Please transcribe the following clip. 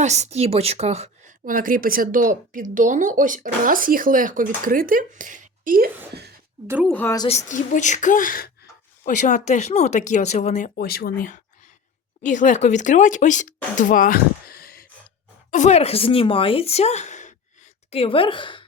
Застібочках. Вона кріпиться до піддону. Ось раз, їх легко відкрити. І друга застібочка. Ось вона теж, ну, такі оце вони, ось вони. Їх легко відкривати. Ось два. Верх знімається. Такий верх.